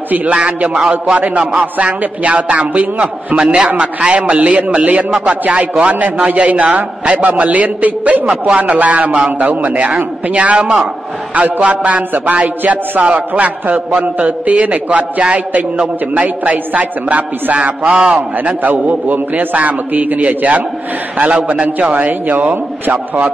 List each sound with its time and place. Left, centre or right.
0.1 s a man's voice: right
18.4 s a man's voice: right
21.6 s a man's voice: right